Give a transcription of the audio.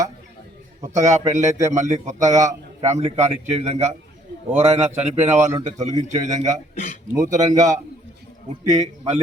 కొత్తగా పెళ్ళైతే మళ్ళీ కొత్తగా ఫ్యామిలీ కార్డు ఇచ్చే విధంగా, ఎవరైనా చనిపోయిన వాళ్ళు ఉంటే తొలగించే విధంగా, నూతనంగా పుట్టి మళ్ళీ.